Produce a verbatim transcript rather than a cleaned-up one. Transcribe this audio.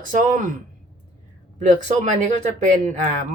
ส้ม เปลือกส้มอันนี้ก็จะเป็นอ่า